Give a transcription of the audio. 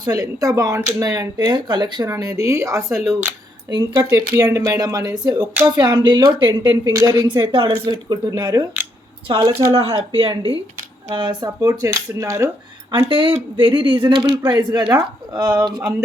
అసలు ఎంత బాగుంటున్నాయంటే కలెక్షన్ అనేది అసలు ఇంకా తెప్పియండి మేడం అనేసి ఒక్క ఫ్యామిలీలో 10 10 ఫింగర్ రింగ్స్ అయితే ఆర్డర్స్ పెట్టుకుంటున్నారు. చాలా చాలా హ్యాపీ అండి. సపోర్ట్ చేస్తున్నారు. అంటే very reasonable price కదా. అందరు.